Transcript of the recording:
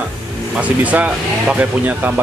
Masih bisa pakai punya.